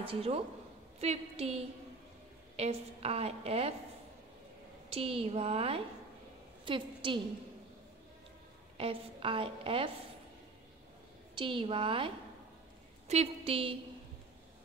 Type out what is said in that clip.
0 50, FIFTY 50, FIFTY 50.